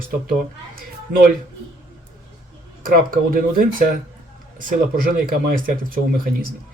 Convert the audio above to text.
Тобто 0.11 – це сила пружини, яка має стояти в цьому механізмі.